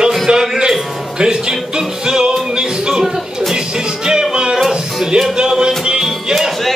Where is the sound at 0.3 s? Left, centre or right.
Right.